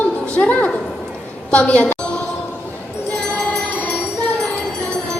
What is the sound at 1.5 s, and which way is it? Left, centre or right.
Speech, left.